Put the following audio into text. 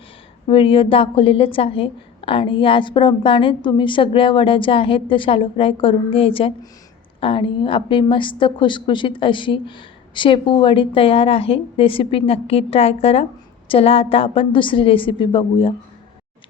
Video दाखवलेलंच आहे. आणि याचप्रमाणे तुम्ही सगळ्या वड्या ज्या आहेत त्या शॅलो फ्राय करून घ्यायच्या आहेत. आणि आपली मस्त खुसखुशीत अशी शेपू वडी तयार आहे. रेसिपी नक्की ट्राय करा. चला आता आपण दुसरी रेसिपी बघूया.